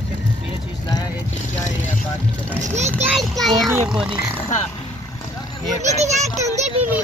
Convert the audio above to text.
ये चीज़ लाया, ये चीज़ क्या है, ये बाद में बताएंगे। ये क्या? पोनी है, पोनी। हाँ। ये।